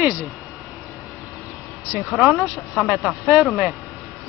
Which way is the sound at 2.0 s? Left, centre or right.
Centre.